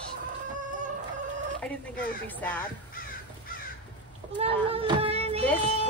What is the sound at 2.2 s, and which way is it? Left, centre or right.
Speech, centre.